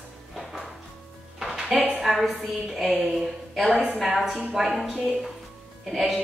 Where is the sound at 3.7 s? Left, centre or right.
Right.